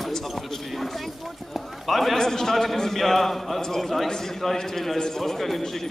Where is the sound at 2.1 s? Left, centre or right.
Centre.